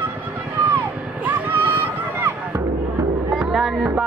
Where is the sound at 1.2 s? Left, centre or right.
Right.